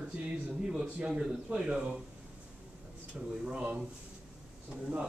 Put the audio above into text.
And he looks younger than Plato. That's totally wrong. So they're not.